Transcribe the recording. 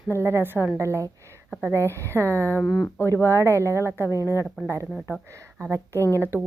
നല്ല രസമുണ്ടല്ലേ. അപ്പോൾ അതേ ഒരുപാട് ഇലകളൊക്കെ വീണ് കിടപ്പുണ്ടായിരുന്നു കേട്ടോ. അതൊക്കെ ഇങ്ങനെ.